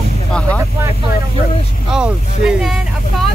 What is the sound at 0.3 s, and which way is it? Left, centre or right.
Vehicle, centre.